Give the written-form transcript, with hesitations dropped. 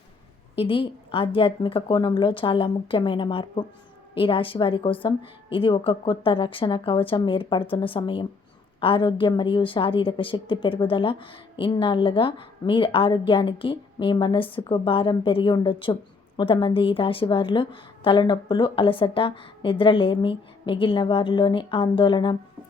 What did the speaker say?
ఇది ఆధ్యాత్మిక కోణంలో చాలా ముఖ్యమైన మార్పు. ఈ రాశి వారి కోసం ఇది ఒక కొత్త రక్షణ కవచం ఏర్పడుతున్న సమయం. ఆరోగ్యం మరియు శారీరక శక్తి పెరుగుదల. ఇన్నాళ్ళుగా మీ ఆరోగ్యానికి, మీ మనస్సుకు భారం పెరిగి ఉండొచ్చు. కొంతమంది ఈ రాశి వారిలో తలనొప్పులు, అలసట, నిద్రలేమి, మిగిలిన వారిలోని ఆందోళన.